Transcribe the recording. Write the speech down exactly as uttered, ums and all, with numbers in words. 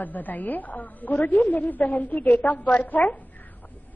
बताइए। गुरुजी, मेरी बहन की date of birth है।